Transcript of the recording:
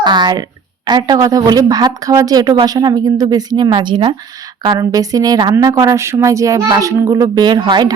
আর আরেকটা কথা বলি, ভাত খাওয়ার যে এঁটো বাসন আমি কিন্তু বেসিনে মাজি না, কারণ বেসিনে রান্না করার সময় যে বাসনগুলো বের হয়।